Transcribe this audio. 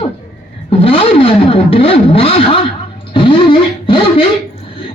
વાહ મારા પુત્ર, વાહ! હે હે હે.